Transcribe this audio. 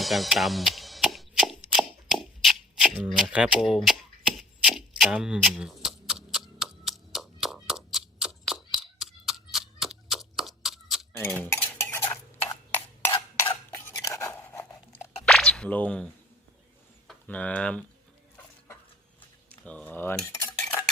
การตำนะครับผม ตำ ให้ ลง น้ำ ก่อน